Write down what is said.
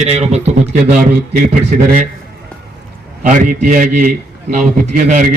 Engineer ಮತ್ತು ಗುತ್ತಿಗೆದಾರರು ತಿಳಿಪಡಿಸಿದರೆ, ಆ ರೀತಿಯಾಗಿ ನಾವು ಗುತ್ತಿಗೆದಾರರಿಗೆ.